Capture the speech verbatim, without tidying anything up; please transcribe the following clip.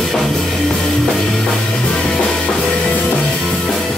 (no speech)